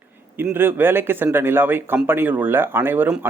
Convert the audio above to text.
இன்று வேலைக்கு சென்ற நிலாவை கம்பெனியில் உள்ள அனைவரும்.